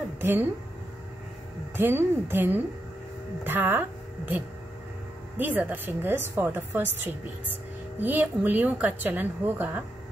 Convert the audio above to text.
Dhin, dhin, dhin, dha, dhin. These are the fingers for the first three beats. ये उंगलियों का चलन होगा।